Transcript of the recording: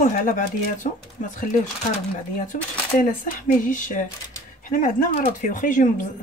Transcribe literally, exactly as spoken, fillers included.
على بعضياتو، ما تخليوهش قارب بعضياتو باش حتى الا صح ما يجيش. حنا ما عندنا غرض فيه، واخا يجي.